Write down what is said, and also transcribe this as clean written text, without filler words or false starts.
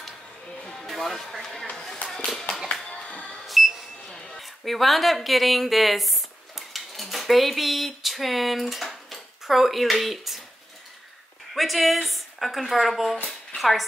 We wound up getting this baby trimmed Pro Elite, which is a convertible car.